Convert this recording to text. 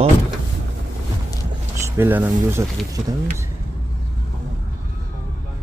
Shpellarni ham ko'rsatib o'tib ketamiz.